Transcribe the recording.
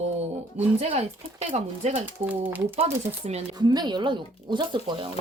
택배가 문제가 있고 못 받으셨으면 분명히 연락이 오셨을 거예요.